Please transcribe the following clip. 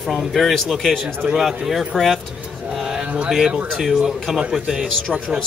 From various locations throughout the aircraft, and we'll be able to come up with a structural